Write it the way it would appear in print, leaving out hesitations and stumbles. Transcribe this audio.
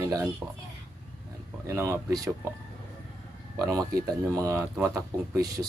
Nilaan po. Yan po. Yan ang mga presyo po. Para makita nyo mga tumatakbong presyo.